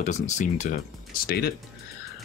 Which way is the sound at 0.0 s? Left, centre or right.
Left.